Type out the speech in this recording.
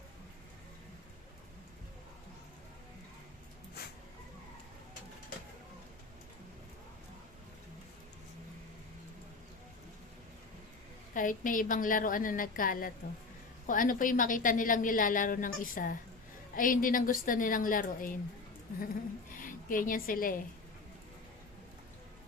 Kahit may ibang laruan na nagkalat, oh. Kung ano po yung makita nilang nilalaro ng isa, ay hindi nang gusto nilang laruin. Ganyan sila eh.